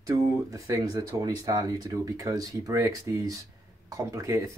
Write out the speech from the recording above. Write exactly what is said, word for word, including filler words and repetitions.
Do the things that Tony's telling you to do, because he breaks these complicated